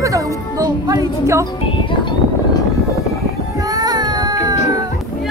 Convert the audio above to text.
너 빨리 지켜.